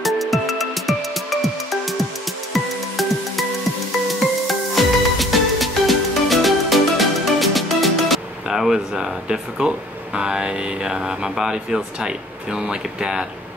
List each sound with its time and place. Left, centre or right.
0.0 s music: centre
4.5 s music: centre
11.5 s speech: centre